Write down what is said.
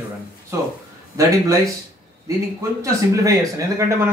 చూడండి. So that implies దీన్ని కొంచెం సింప్లిఫై చేస్తాను, ఎందుకంటే మనం.